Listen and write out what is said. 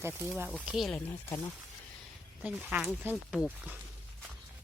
ก็ถือว่าโอเคแล้วเนาะค่ะเนาะ ทั้งถางทั้งปลูก